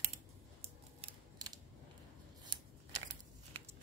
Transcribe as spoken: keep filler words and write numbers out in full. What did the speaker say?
(no speech)